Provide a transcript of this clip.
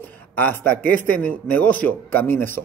hasta que este negocio camine solo.